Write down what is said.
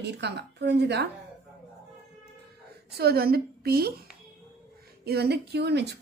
சொல்லியிருக்காங்க. புரிஞ்சுதா? ஸோ இது வந்து பி, இது வந்து கியூன்னு வச்சுக்கோங்க.